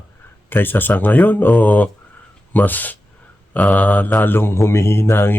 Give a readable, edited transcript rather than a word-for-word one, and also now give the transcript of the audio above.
kaysa sa ngayon o mas lalong humihina ang